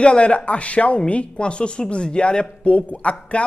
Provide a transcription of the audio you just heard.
Galera, a Xiaomi, com a sua subsidiária Poco, acaba